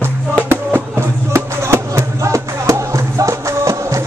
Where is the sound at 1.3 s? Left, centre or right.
Right.